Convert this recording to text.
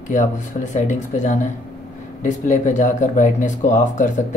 कि आप उस पहले सेटिंग्स पे जाना है, डिस्प्ले पे जाकर ब्राइटनेस को ऑफ कर सकते।